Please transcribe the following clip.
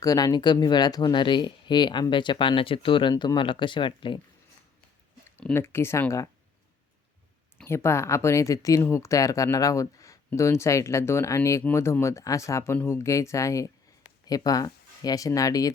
आणि कमी वेळात होणारे हे आंब्याच्या पानाचे तोरण तुम्हाला कसे वाटले नक्की सांगा. हे पहा, आपण येथे 3 हुक तयार करणार आहोत. 2 साईडला 2 आणि एक मधोमध असा आपण हुक घ्यायचा आहे. हे पहा, हे अशी नाडी.